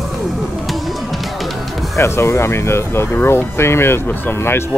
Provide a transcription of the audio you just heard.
Yeah, so I mean, the real theme is with some nice work.